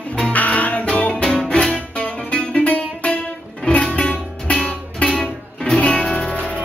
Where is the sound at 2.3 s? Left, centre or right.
Left.